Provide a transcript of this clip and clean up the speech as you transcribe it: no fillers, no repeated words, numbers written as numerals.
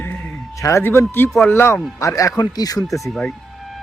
সারা জীবন কি পড়লাম আর এখন কি শুনতেছি ভাই।